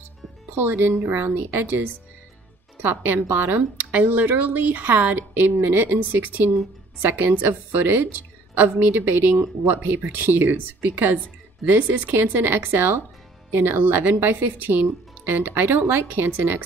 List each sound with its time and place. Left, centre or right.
1.1 s a woman's voice: right
9.3 s a woman's voice: right